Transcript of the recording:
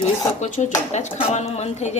જોઈ શકો છો, જોતાં જ ખાવાનું મન થઈ જાય.